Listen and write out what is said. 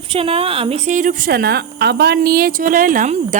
রূপসানা, আমি সেই রূপসানা আবার নিয়ে চলে এলাম।